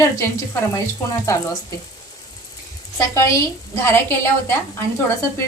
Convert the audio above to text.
घरच्यांची फरमाईश पुन्हा चालू असते. सकाळी घाऱ्या केल्या होत्या आणि थोडंसं पीठ.